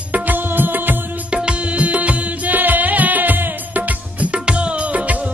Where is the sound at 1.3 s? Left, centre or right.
Right.